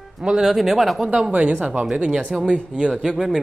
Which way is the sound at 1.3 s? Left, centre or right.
Right.